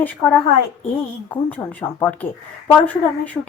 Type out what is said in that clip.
করা হয় এই গুঞ্জন সম্পর্কে। পরশুরামের শুটিং।